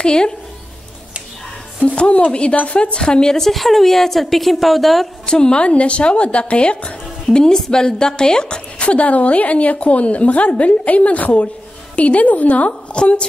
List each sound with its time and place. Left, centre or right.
0.0 s speech: left
1.9 s a woman's voice: left
3.1 s speech: centre
3.4 s speech: centre
5.2 s speech: left
7.2 s speech: centre
8.8 s a woman's voice: left
12.9 s a woman's voice: left